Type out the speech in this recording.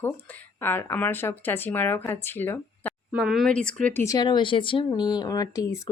আর আমার সব চাচিমারাও খাচ্ছিল। মামামের স্কুলের টিচারও এসেছে, উনি ওনার।